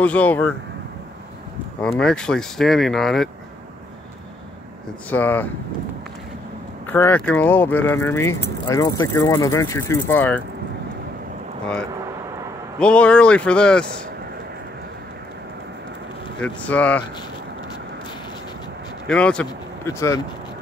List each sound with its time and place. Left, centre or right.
0.0 s speech: centre
1.8 s speech: centre
5.1 s speech: centre
6.9 s speech: centre
11.6 s speech: centre
16.3 s speech: centre
19.0 s speech: centre